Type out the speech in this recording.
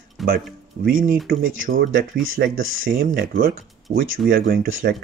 But we need to make sure that we select the same network which we are going to select.